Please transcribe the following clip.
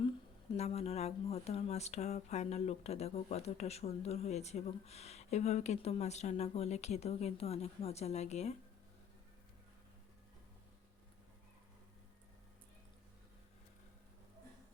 নামানোর আগ মুহূর্তে আমার মাছটা ফাইনাল লুকটা দেখো কতটা সুন্দর হয়েছে এবং এভাবে কিন্তু মাছ রান্না করলে খেতেও কিন্তু অনেক মজা লাগে।